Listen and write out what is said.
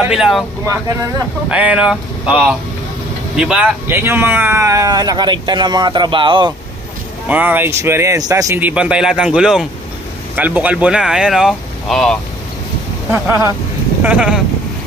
Kabila, oh. Gumagana na. Ayan, oh. Oh. Di ba? Yan yung mga nakarekta na mga trabaho. Mga ka-experience. Tapos hindi pantay lahat ng gulong. Kalbo-kalbo na. Ayan, oh. Oh.